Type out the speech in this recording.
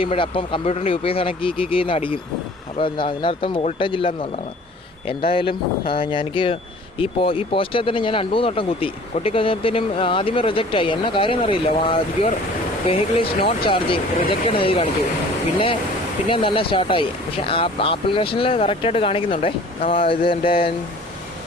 ചെയ്യുമ്പോഴപ്പം കമ്പ്യൂട്ടറിന്റെ UPS ആണെങ്കിൽ key key key എന്ന് അടിക്കും. അപ്പോൾ അതിനർത്ഥം വോൾട്ടേജ് ഇല്ല എന്നുള്ളതാണ്. എന്തായാലും എനിക്ക് ഈ പോസ്റ്റിൽ തന്നെ ഞാൻ 2-3 വട്ടം കുത്തിക്കഴിഞ്ഞപ്പോഴത്തേനും ആദ്യമേ റിജക്റ്റായി. എന്നാ കാര്യം എന്നറിയില്ല. "Your vehicle is not charging, rejected" എഴുതി കാണിച്ചു. പിന്നെ പിന്നെ തന്നെ സ്റ്റാർട്ടായി. പക്ഷേ ആപ്ലിക്കേഷനിൽ കറക്റ്റായിട്ട് കാണിക്കുന്നുണ്ടേ. ഇത് എന്റെ.